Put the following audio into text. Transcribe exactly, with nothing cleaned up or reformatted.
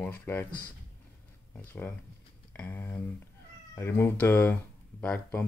More flex as well. And I removed the back bumper.